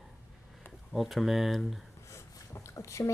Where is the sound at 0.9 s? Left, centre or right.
Centre.